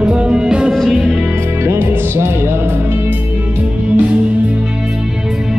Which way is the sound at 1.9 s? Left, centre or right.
Right.